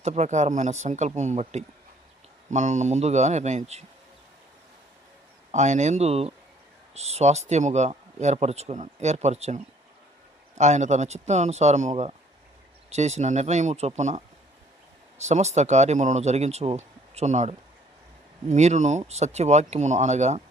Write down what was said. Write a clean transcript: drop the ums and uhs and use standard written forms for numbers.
చిత్తప్రకారమైన సంకల్పము బట్టి మనల్ని ముందుగా నిర్ణయించి ఆయన యందు స్వాస్థ్యముగా ఏర్పరచెను. ఆయన తన చిత్తానుసారముగా చేసిన నిర్ణయము చొప్పున సమస్త కార్యములను జరిగించుచున్నాడు. మీరును సత్యవాక్యమును అనగా.